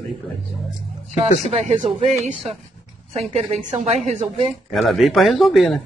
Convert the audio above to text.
Você acha que vai resolver isso? Essa intervenção vai resolver? Ela veio para resolver, né?